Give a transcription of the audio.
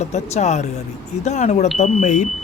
ഇവിടുത്തെ ചാറ് കറി. ഇതാണ് ഇവിടുത്തെ മെയിൻ.